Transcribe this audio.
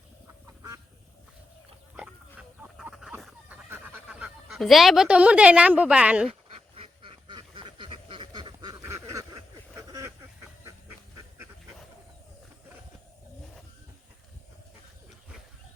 যাইব তো মুর্দে নামবো বান।